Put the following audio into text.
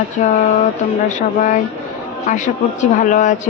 আছো তোমরা সবাই? আশা করছি ভালো আছো।